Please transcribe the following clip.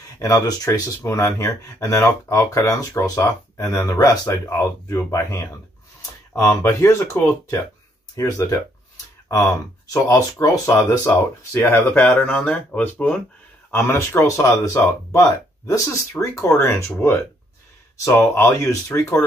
And I'll just trace a spoon on here, and then I'll cut it on the scroll saw, and then the rest I'll do it by hand. But here's a cool tip. Here's the tip. So I'll scroll saw this out. See, I have the pattern on there of a spoon. I'm going to scroll saw this out, but this is 3/4 inch wood. So I'll use 3/4